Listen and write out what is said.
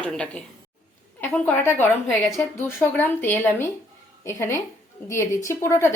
মটনটাকে। এখন কড়াটা গরম হয়ে গেছে, 200 গ্রাম তেল আমি এখানে দিয়ে দিচ্ছি, পুরোটা।